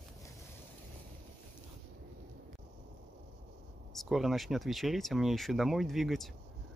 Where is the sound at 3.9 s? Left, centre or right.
Centre.